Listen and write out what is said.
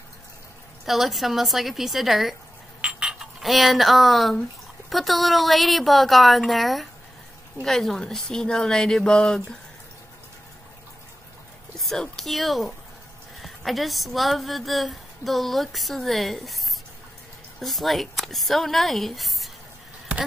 That looks almost like a piece of dirt. And put the little ladybug on there. You guys want to see the ladybug? It's so cute. I just love the looks of this. It's like so nice. And